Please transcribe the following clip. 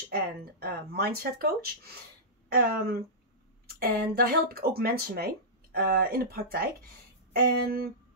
En mindset coach. En daar help ik ook mensen mee in de praktijk. En